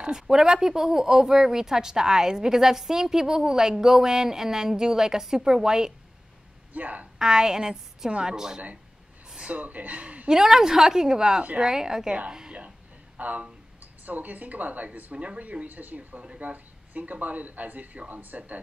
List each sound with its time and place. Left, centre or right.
0.0 s speech: centre
6.7 s a woman's voice: right
7.2 s a woman's voice: centre
9.5 s speech: right
10.3 s a woman's voice: centre
13.2 s speech: right
15.6 s speech: right